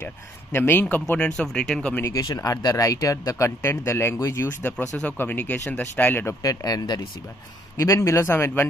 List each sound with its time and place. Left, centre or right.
0.0 s speech: left; by 2.0 s centre
2.1 s speech: left
4.9 s speech: left
6.2 s speech: left
7.7 s speech: left